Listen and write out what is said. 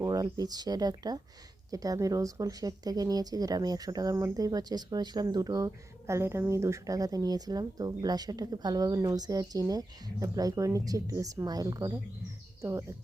Coral pitch shade একটা, যেটা আমি rose gold shade থেকে নিয়েছি, যেটা আমি 100 টাকার মধ্যেই পারচেস করেছিলাম। দুটো প্যালেট আমি 200 টাকাতে নিয়েছিলাম। তো ব্লাশারটাকে ভালোভাবে নোজে আর চিনে অ্যাপ্লাই করে নিচ্ছি, একটু স্মাইল করে। তো।